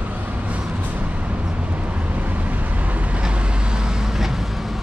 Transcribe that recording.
(no speech)